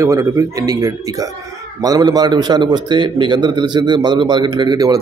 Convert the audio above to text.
₹500 ending rate. ఇక Madanapalle market విషయానికి వస్తే మీకు అందరికీ తెలిసింది, మదనపల్లి మార్కెట్ రేట్ ఇవాళ.